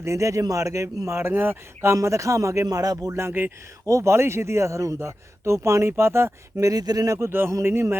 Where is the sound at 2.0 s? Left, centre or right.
Right.